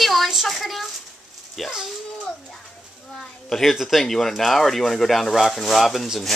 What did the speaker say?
The orange sucker now? Yes. But here's the thing. Do you want it now, or do you want to go down to Rockin' Robin's and